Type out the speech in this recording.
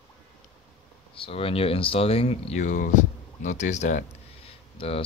So when you're installing, you notice that the